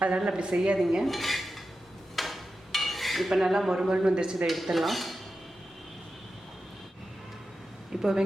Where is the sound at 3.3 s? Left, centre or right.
Centre.